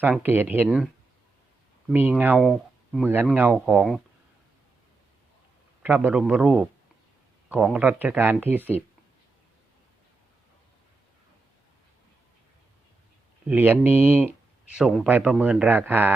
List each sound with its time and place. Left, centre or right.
0.0 s speech: centre
1.9 s speech: centre
5.8 s speech: centre
13.5 s speech: centre